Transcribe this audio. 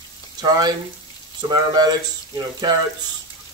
Thyme, some aromatics, you know, carrots.